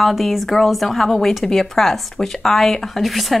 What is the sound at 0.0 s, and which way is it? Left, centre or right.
Speech, centre.